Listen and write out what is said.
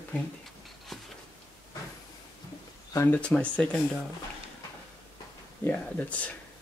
Painting. And that's my second dog. Yeah, that's.